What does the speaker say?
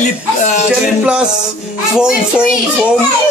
Jelly plus foam, foam, foam.